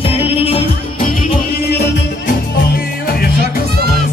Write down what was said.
Yaşa.